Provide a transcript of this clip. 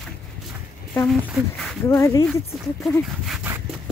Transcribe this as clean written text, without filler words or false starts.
Потому что гололедица такая.